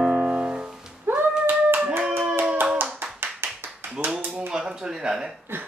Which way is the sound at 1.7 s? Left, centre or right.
Right.